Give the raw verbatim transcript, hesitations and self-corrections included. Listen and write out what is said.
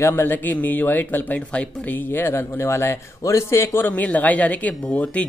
मतलब कि M I U I twelve point five पर ही ये रन होने वाला है। और इससे एक और उम्मीद लगाई जा रही है कि बहुत ही।